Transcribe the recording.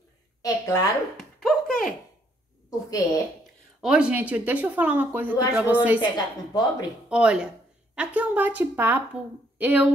É claro. Por quê? Porque é. Ô, gente, deixa eu falar uma coisa aqui pra vocês. Pegar com pobre? Olha, aqui é um bate-papo. Eu